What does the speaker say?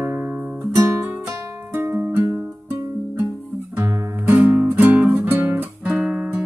(no speech)